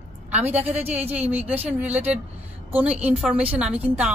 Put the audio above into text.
আমি দেখা যায় যে এই যে ইমিগ্রেশন রিলেটেড কোনো ইনফরমেশন আমি কিন্তু